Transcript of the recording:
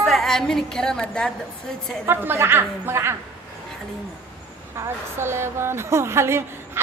Baa aamini karana daada fudayd saaid. Horta magacaa? Xaliimo. Xaaji Saleebaan Xaliim.